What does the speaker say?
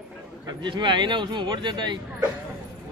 अब जिसमें आई ना उसमें वोट देता है।